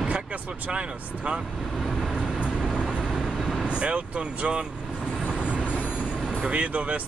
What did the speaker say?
Kakva slučajnost, ha? Elton John, Guido.